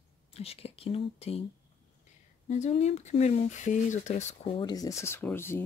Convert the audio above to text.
Acho que aqui não tem. Mas eu lembro que meu irmão fez outras cores dessas florzinhas.